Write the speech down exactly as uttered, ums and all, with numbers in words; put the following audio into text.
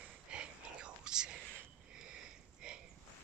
Mein Grosser.